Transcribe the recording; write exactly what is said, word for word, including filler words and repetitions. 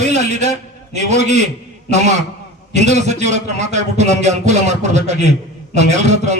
File ಅಲ್ಲಿದೆ. ನೀವು ಹೋಗಿ ನಮ್ಮ ಇಂಧನ ಸಚಿವರ ಹತ್ರ ಮಾತಾಡ್ಬಿಟ್ಟು ನಮ್ಗೆ ಅನುಕೂಲ ಮಾಡ್ಕೊಡ್ಬೇಕಾಗಿ ನಮ್ಮ ಎಲ್ಲರ ಹತ್ರ.